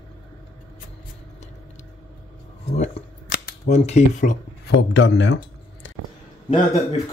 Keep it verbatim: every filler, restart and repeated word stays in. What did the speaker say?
All right, one key fob done now. Now that we've